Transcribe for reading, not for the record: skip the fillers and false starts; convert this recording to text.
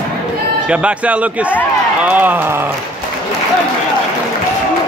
Got backs out, Lucas. Ah.